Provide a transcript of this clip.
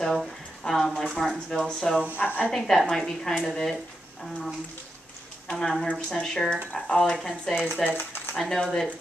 So, like Martinsville. So I think that might be kind of it. I'm not 100% sure. All I can say is that I know that